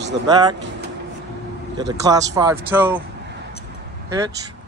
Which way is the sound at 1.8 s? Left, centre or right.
Centre.